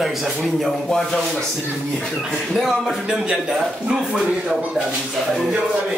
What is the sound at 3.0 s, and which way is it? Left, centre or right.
Speech, centre.